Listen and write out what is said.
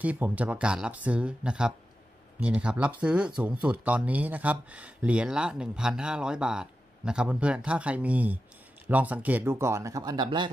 ที่ผมจะประกาศรับซื้อนะครับ นี่นะครับรับซื้อสูงสุดตอนนี้นะครับเหรียญละ 1,500 บาทนะครับเพื่อนๆถ้าใครมี ลองสังเกตดูก่อนนะครับอันดับแรก